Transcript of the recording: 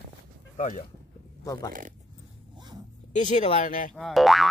到家。 ဘၣ်ဘၣ်, အ့ၣ်ဆ့တဘၣ်န့ၣ်.